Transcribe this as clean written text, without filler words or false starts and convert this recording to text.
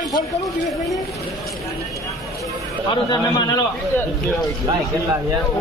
Phone કરું દિનેશભાઈને. સારું છે મહેમાન, હેલો. ભાઈ, કેટલા છે?